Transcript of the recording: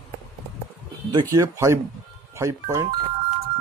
देखिए 5 पॉइंट।